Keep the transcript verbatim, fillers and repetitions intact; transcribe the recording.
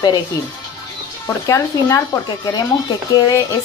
Perejil. Porque al final, porque queremos que quede.